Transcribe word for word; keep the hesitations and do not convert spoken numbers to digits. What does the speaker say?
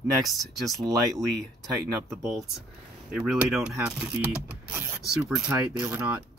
Next, just lightly tighten up the bolts. They really don't have to be super tight. They were not.